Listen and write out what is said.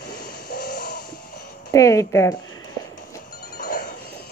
Pelliper.